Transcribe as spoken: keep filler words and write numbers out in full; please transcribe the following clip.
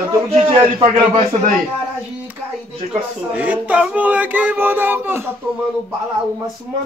Tem um D J ali pra gravar essa daí. D J Caçula. Eita, moleque, vou dar. Tá tomando bala, uma sumando.